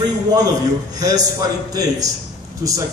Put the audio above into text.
Every one of you has what it takes to succeed.